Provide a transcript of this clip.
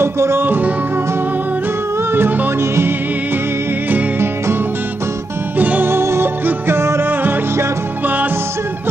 心わかるように僕から100%